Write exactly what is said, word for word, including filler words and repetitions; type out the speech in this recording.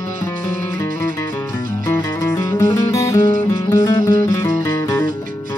(no speech)